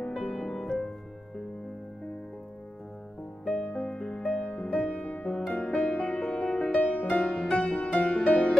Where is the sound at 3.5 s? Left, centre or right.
Left.